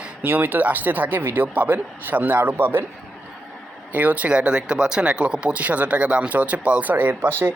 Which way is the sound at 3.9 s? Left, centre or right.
Right.